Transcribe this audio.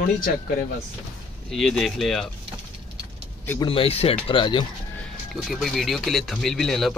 Check करें बस। ये देख ले आप। एक मिनट, मैं इस साइड पर आ जाऊँ, क्योंकि भाई वीडियो के लिए थंबनेल भी लेना।